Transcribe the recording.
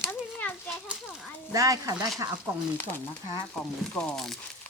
แล้วพี่ไม่อยากแกะทั้งสองอันเลย ได้ค่ะได้ค่ะเอากล่องนี้ก่อนนะคะ กล่องนี้ก่อน